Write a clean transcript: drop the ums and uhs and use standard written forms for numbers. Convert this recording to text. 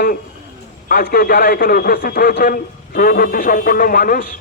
আজকে যারা এখানে উপস্থিত হয়েছেন শুভবুদ্ধি সম্পন্ন মানুষ।